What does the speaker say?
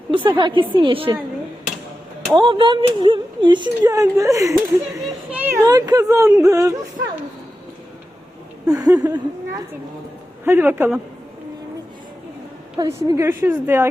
Bu sefer kesin yeşil. Mavi. Aa, ben bildim. Yeşil geldi. Ben kazandım. Çok sağ. Hadi bakalım. Hadi şimdi görüşürüz diye.